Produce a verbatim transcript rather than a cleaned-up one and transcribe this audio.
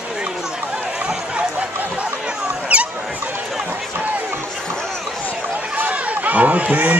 All right, fans.